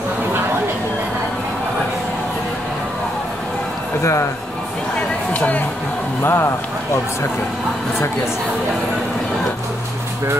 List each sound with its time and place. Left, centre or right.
4.0 s speech: left
5.3 s speech: left
6.2 s speech: left